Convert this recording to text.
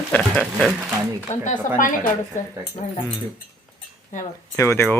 पाणी. पण तसं पाणी काढूच भांडा. हे बघ. ते होते का?